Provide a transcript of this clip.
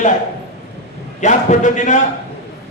आहे. याच पद्धतीनं.